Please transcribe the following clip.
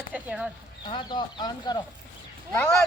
છે તેનો જ. હા, તો ઓન કરો. લાવો.